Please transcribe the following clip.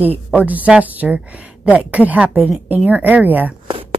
Or disaster that could happen in your area.